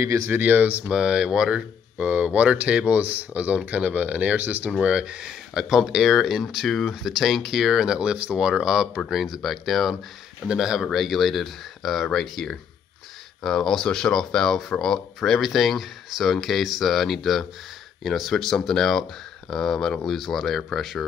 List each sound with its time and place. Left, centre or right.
0.3 s speech: right
0.9 s speech: centre
4.6 s speech: centre
10.5 s speech: centre
20.1 s speech: centre